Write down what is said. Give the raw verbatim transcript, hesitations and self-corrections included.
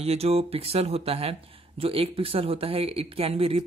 ये जो पिक्सल होता है, जो एक पिक्सल होता है, it can be.